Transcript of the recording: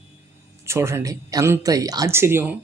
చూడండి ఎంత ఆశ్చర్యం.